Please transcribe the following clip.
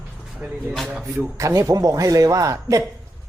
เดี๋ยวลองขับให้ดู คันนี้ผมบอกให้เลยว่าเด็ด